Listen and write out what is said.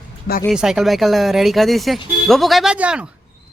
બાકી cycle બાયકલ ready કરી દીધી છે. ગોપુ, કઈ બાજુ જવાનું?